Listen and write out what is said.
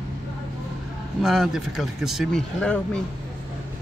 Not difficult, you can see me. Hello, me.